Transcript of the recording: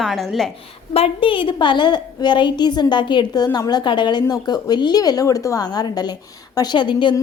ആണ് അല്ലേ? ബഡ് ചെയ്ത് പല വെറൈറ്റീസ് ഉണ്ടാക്കിയെടുത്തത് നമ്മൾ കടകളിൽ നിന്നൊക്കെ വലിയ വില കൊടുത്ത് വാങ്ങാറുണ്ടല്ലേ. പക്ഷേ അതിന്റെ ഒന്നും